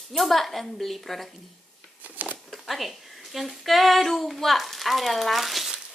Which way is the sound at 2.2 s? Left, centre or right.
Right.